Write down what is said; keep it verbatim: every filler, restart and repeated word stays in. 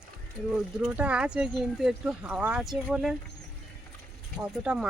রৌদ্রটা আছে, কিন্তু একটু হাওয়া আছে বলে অতটা।